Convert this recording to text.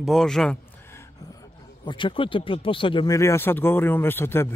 Boža. Očekujete, pretpostavljam, ili ja sad govorim umesto tebe?